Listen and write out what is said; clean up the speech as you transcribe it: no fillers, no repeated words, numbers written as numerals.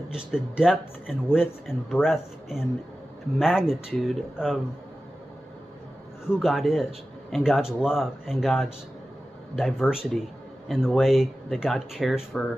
Just the depth and width and breadth and magnitude of who God is and God's love and God's diversity and the way that God cares for.